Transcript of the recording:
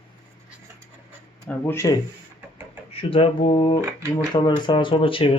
Yani bu şey. Şu da bu yumurtaları sağa sola çevir.